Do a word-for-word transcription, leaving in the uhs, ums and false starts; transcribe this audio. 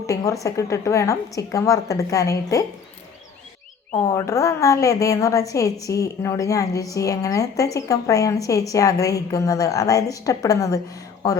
കുറച്ചൊക്കെ ഇട്ടിട്ട് വേണം ചിക്കൻ വറുത്തെടുക്കാനായിട്ട്. ഓർഡർ തന്നാൽ ലതയെന്ന് പറഞ്ഞ ചേച്ചിനോട് ഞാൻ ചോദിച്ചു, എങ്ങനത്തെ ചിക്കൻ ഫ്രൈ ആണ് ചേച്ചി ആഗ്രഹിക്കുന്നത്, അതായത് ഇഷ്ടപ്പെടുന്നത്? ഓരോ.